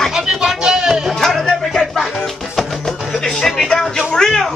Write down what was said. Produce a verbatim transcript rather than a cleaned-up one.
Happy birthday! I thought I'd never get back. But they sent me down to Rio.